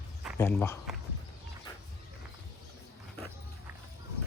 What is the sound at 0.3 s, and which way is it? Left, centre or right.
Speech, centre.